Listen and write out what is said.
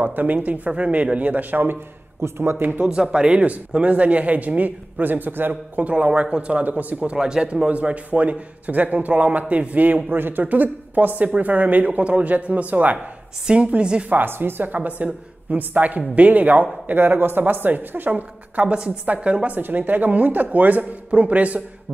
Ó, também tem infravermelho, a linha da Xiaomi costuma ter em todos os aparelhos, pelo menos na linha Redmi, por exemplo, se eu quiser controlar um ar-condicionado, eu consigo controlar direto no meu smartphone, se eu quiser controlar uma TV, um projetor, tudo que possa ser por infravermelho, eu controlo direto no meu celular. Simples e fácil, isso acaba sendo um destaque bem legal e a galera gosta bastante. Por isso que a Xiaomi acaba se destacando bastante, ela entrega muita coisa por um preço